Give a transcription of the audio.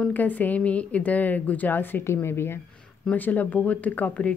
उनका सेम ही इधर गुजरात सिटी में भी है। माशाल्लाह बहुत कोऑपरेटिव।